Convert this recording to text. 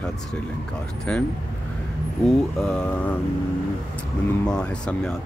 Վերջացրել ենք արդեն ու մնում է հեսա մի հատ։